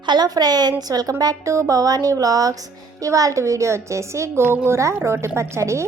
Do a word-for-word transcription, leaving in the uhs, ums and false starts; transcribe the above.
Hello friends, welcome back to Bhavani vlogs. ఇవాళ video వచ్చేసి గోంగూర రోటి పచ్చడి.